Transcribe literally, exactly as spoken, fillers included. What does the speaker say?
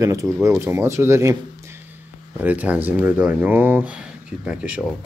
دونه توربو اتومات رو داریم برای تنظیم روی dyno، کیت مکش آب.